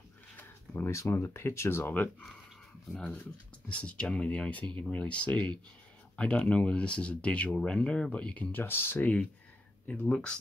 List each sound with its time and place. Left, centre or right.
0.8 s speech: left
3.6 s speech: left
8.5 s speech: left
9.0 s speech: left